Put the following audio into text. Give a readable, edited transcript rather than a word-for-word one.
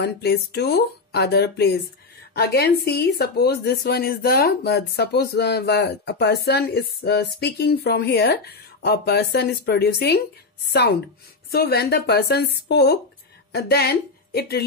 One place to other place. Again, see, suppose this one is the, suppose a person is speaking from here, a person is producing sound. So when the person spoke, then it